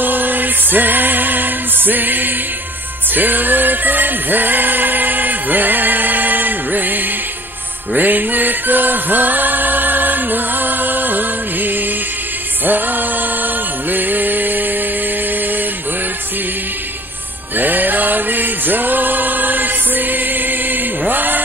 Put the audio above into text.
And sing till earth and heaven ring, ring with the harmonies of liberty. Let our rejoicing rise.